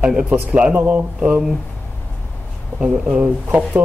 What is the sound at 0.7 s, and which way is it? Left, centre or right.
Speech, right.